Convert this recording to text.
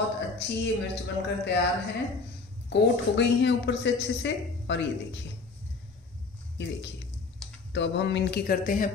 बहुत अच्छी ये मिर्च बनकर तैयार है, कोट हो गई है ऊपर से अच्छे से। और ये देखिए, ये देखिए। तो अब हम इनकी करते हैं।